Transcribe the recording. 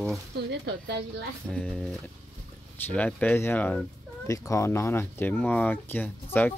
Chỉ lại bé thế là tí khó nó nè, chỉ mua kia.